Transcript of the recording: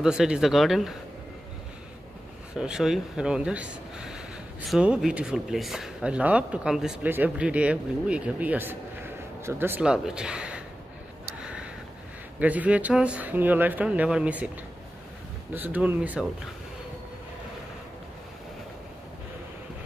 Other side is the garden. So I'll show you around this. So beautiful place. I love to come this place every day, every week, every year. So just love it. Guys, if you have a chance in your lifetime, never miss it. Just don't miss out.